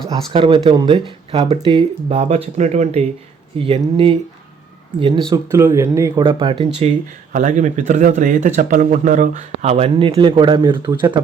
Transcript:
ఆస్కారం అయితే ఉంది. కాబట్టి బాబా చెప్పినటువంటి ఎన్ని సూక్తులు ఇవన్నీ కూడా పాటించి, అలాగే మీ పితృదేవతలు ఏదైతే చెప్పాలనుకుంటున్నారో అవన్నిటిని కూడా మీరు తూచా.